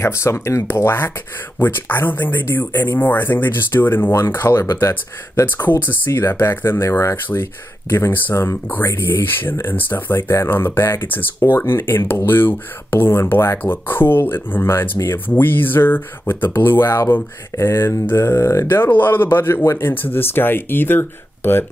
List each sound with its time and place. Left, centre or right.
0.0 s speech: left
0.8 s speech: left
6.1 s speech: left
6.8 s speech: left
7.9 s speech: left
13.6 s speech: left
15.2 s speech: left
17.6 s speech: left
19.9 s speech: left